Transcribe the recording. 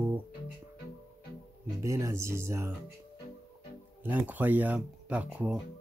Benaziza, l'incroyable parcours.